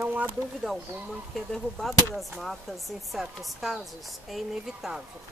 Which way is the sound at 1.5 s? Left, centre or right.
Centre.